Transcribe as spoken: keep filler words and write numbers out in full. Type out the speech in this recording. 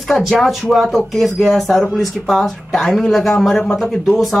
इसका जांच हुआ तो केस गया साइबर पुलिस के पास, टाइमिंग लगा मतलब कि दो साल।